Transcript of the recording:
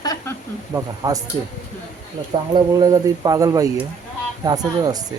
बघा, हसते. तुला चांगलं बोललं का ती पागल बाई आहे, ते हसतच असते.